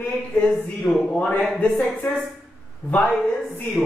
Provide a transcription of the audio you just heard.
Is 0 on this axis, y is 0.